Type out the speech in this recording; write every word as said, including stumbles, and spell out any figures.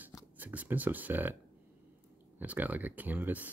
It's an expensive set. It's got like a canvas.